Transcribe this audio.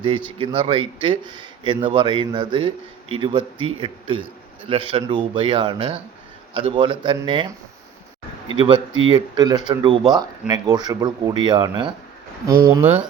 ഉദ്ദേശിക്കുന്ന റേറ്റ് എന്ന് പറയുന്നത് 28 ലക്ഷം രൂപയാണ്. അതുപോലെ തന്നെ 28 ലക്ഷം രൂപ നെഗോഷ്യബിൾ കൂടിയാണ്. മൂന്ന്.